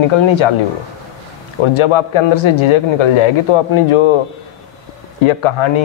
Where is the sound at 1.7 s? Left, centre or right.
Left.